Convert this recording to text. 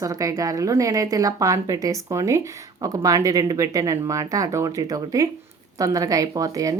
సొరకాయ గారెలు. నేనైతే ఇలా పాన్ పెట్టేసుకొని ఒక బాండి రెండు పెట్టాను అనమాట, అటు ఒకటి ఇటు ఒకటి, తొందరగా అయిపోతాయని.